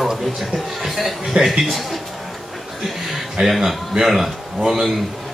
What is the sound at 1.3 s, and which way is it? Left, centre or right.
Speech, right.